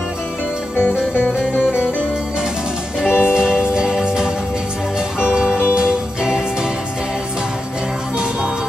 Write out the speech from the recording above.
(no speech)